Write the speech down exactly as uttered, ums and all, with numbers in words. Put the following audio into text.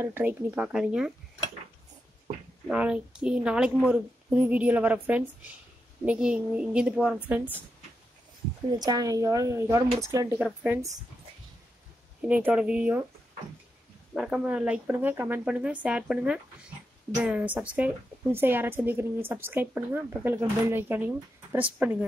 Try பண்ணி பார்க்காதீங்க. நாளைக்கு நாளைக்கும் ஒரு புது வீடியோவில் வர ஃப்ரெண்ட்ஸ். இன்றைக்கி இங்கே இங்கேருந்து போகிறோம் ஃப்ரெண்ட்ஸ். இந்த சேனல் இதோட இதோட முடிச்சுக்கலான்ட்டு இருக்கிறேன் ஃப்ரெண்ட்ஸ். இன்னைக்கோட வீடியோ மறக்காமல் லைக் பண்ணுங்கள், கமெண்ட் பண்ணுங்கள், ஷேர் பண்ணுங்கள். சப்ஸ்கிரைப் புதுசாக யாராச்சும் வந்துருக்கிறீங்க சப்ஸ்கிரைப் பண்ணுங்கள். பக்கத்தில் இருக்கிற பெல் ஐக்கானையும் ப்ரெஸ் பண்ணுங்கள்.